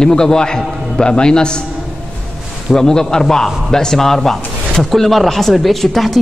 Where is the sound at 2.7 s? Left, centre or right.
Centre.